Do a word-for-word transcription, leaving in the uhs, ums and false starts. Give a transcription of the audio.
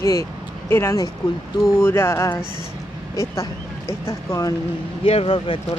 Que eran esculturas, estas, estas con hierro retorcido.